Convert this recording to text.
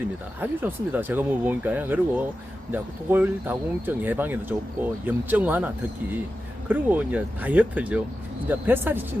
입니다. 아주 좋습니다. 제가 먹어보니까요. 그리고 이제 골다공증 예방에도 좋고 염증 완화 특히, 그리고 이제 다이어트죠. 이제 뱃살이 찐.